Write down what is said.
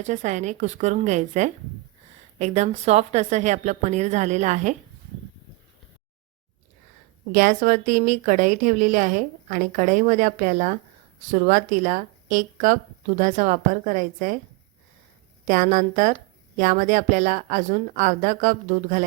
साहाय्याने कुस्करून घ्यायचं आहे. एकदम सॉफ्ट असं हे आपलं पनीर झालेलं आहे. गॅसवरती मी कढई ठेवलेली आहे आणि कढईमध्ये आपल्याला सुरुवातीला 1 कप दुधाचा वापर करायचा आहे. त्यानंतर यामध्ये आपल्याला अजून अर्धा कप दूध घालायचं.